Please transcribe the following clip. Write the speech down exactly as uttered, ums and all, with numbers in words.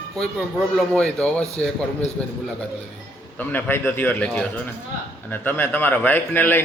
કોઈ પણ પ્રોબ્લેમ હોય તો અવશ્ય એકવાર ઉમેશભાઈની મુલાકાત લેવી. તમને ફાયદો થયો એટલે કહો છો ને? અને તમે તમારા વાઈફને લઈને.